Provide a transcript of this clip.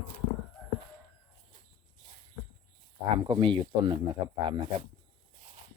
ปาล์มก็มีอยู่ต้นหนึ่งนะครับ ปาล์มนะครับ